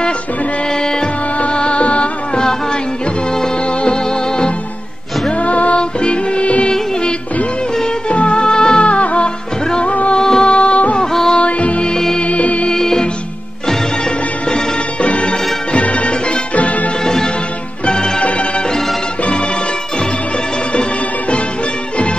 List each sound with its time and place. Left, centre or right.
0.7 s music: left
1.4 s music: left
2.3 s music: left
5.3 s music: left
5.8 s music: left
8.1 s music of bollywood: left
8.8 s music: left
10.1 s music: centre
10.4 s music of bollywood: left
11.3 s music: left
12.7 s music: centre
15.0 s music: left
16.5 s music: left
17.0 s music: left